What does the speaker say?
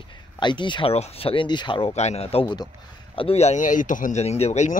80 ꯁꯥꯔꯣ, 70 ꯁꯥꯔꯣ ꯀꯥꯏꯅ ꯇꯧꯕꯗꯣ, ꯑꯗꯨ ꯌꯥꯔꯤꯉꯩ ꯑꯩ ꯇꯧꯍꯟꯖꯅꯤꯡꯗꯦꯕ꯫ ꯀꯩꯒꯤꯅꯣ?